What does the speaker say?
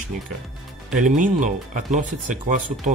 Эль-Минноу относится к классу.